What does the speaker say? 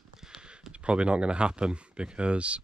It's probably not going to happen because